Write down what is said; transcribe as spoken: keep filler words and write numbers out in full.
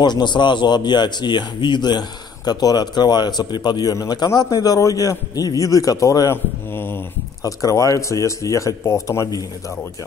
Можно сразу объять и виды, которые открываются при подъеме на канатной дороге, и виды, которые открываются, если ехать по автомобильной дороге.